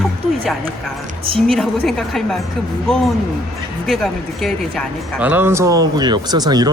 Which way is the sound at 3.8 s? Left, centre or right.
Centre.